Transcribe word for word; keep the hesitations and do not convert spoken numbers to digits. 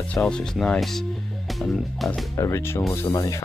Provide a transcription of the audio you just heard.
At all, so it's nice and as original as the manufacturer.